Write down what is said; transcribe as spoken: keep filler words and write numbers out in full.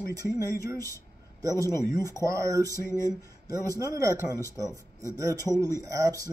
Teenagers. There was no youth choir singing. There was none of that kind of stuff. They're totally absent.